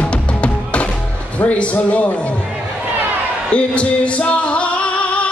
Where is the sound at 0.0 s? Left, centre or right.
Left.